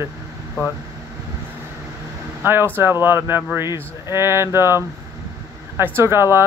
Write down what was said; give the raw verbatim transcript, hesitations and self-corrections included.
But I also have a lot of memories, and um, I still got a lot.